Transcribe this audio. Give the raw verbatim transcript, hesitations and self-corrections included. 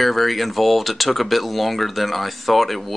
Very, very involved. It took a bit longer than I thought it would.